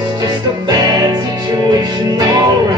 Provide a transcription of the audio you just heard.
It's just a bad situation all round.